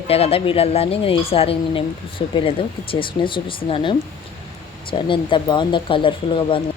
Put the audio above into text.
కదా వీళ్ళల్లా నేను ఈసారి నేను చూపించలేదు, చేసుకునే చూపిస్తున్నాను. చూడండి ఎంత బాగుందో, కలర్ఫుల్గా బాగుంది.